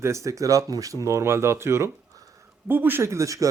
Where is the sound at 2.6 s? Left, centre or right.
Right.